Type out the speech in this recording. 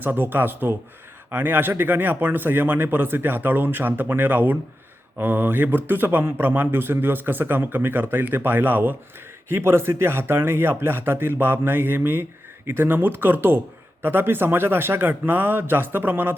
धोका असतो आणि अशा ठिकाणी आपण संयमाने परिस्थिती हाताळून शांतपणे राहून हे मृत्यूचं प्रमाण दिवसेंदिवस कसं कमी करता येईल ते पाहायला हवं. ही परिस्थिती हाताळणे ही आपल्या हातातील बाब नाही हे मी इथे नमूद करतो. तथापि समाजात अशा घटना जास्त प्रमाणात.